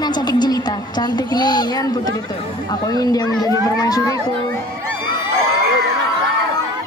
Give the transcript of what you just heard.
Cantik jelita. Cantik nian putri itu. Aku ingin dia menjadi permaisuriku.